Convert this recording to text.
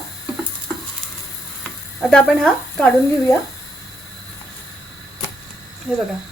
आता आपण हा काढून घेऊया. हे बघा.